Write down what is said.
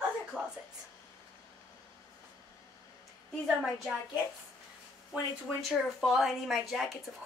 Other closets. These are my jackets. When it's winter or fall, I need my jackets, of